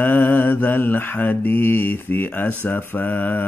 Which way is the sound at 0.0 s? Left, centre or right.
Left.